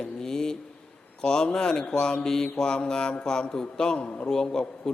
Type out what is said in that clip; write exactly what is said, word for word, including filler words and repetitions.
อย่างนี้ ขออำนาจแห่งความดีความงามความถูกต้องรวมกับคุณ